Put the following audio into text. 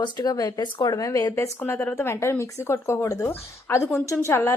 రోస్ట్గా వేపేసుకోవడమే. వేపేసుకున్న తర్వాత వెంటనే మిక్సీ కొట్టుకోకూడదు, అది కొంచెం చల్లారి.